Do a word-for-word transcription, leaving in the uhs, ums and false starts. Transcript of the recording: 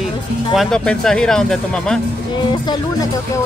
¿Cuándo pensás ir a donde tu mamá? Este lunes creo que voy.